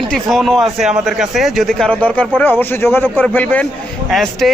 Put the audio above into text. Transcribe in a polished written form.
ফোনও আছে আমাদের কাছে, যদি কারো দরকার পড়ে অবশ্যই যোগাযোগ করে ফেলবেন। স্টে।